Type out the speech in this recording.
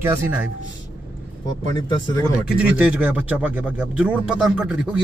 क्या सीन है? पापा ने 10 से देखो कितनी तेज गया बच्चा, भाग गया भाग गया, जरूर पतंग कट रही होगी।